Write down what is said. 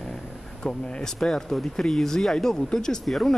Come esperto di crisi hai dovuto gestire una